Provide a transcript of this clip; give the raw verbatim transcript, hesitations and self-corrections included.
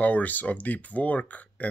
Hours of deep work.